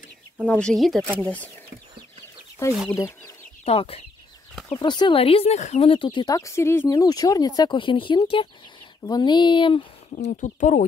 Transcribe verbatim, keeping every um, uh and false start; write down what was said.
Вона вже їде там десь. Та й буде. Так, попросила різних, вони тут і так всі різні. Ну, чорні — це кохінхінки, вони тут породні.